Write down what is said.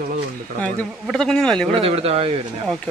ഇത് ഇവിടുത്തെ കുഞ്ഞുങ്ങളല്ലേ? ഇവിടുത്തെ ആയി വരുന്നത്. ഓക്കെ.